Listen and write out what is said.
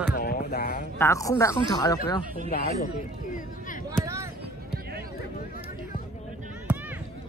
Khó đá. Đá không thở được phải không? Không đá được.